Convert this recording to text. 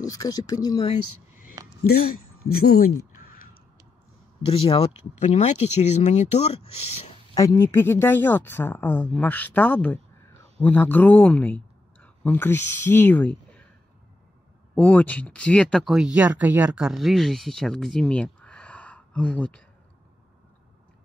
Ну, скажи, понимаешь? Да, Доня? Друзья, вот понимаете, через монитор не передается масштабы. Он огромный, он красивый. Очень. Цвет такой ярко-ярко-рыжий сейчас к зиме. Вот.